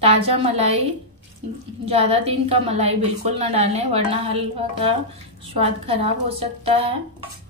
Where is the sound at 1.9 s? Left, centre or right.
Centre.